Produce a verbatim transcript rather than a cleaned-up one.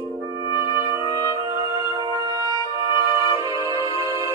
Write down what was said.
(no speech)